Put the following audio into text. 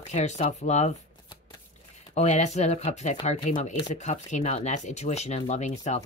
Care, self-love. Oh, yeah, that's the other cup that card came up. Ace of Cups came out, and that's intuition and loving self.